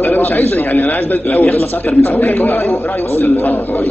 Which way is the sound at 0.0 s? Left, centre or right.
Left.